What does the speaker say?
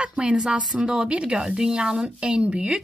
Bakmayınız, aslında o bir göl. Dünyanın en büyük